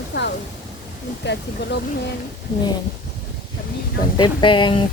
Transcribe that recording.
เช้ามันก็สิบ่ลมแฮง แม่น เพิ่นไปแปลง